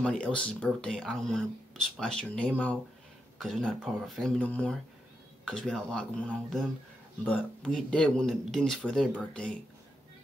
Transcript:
Somebody else's birthday. I don't want to splash their name out because they're not part of our family no more, because we had a lot going on with them. But we did win the Denny's for their birthday.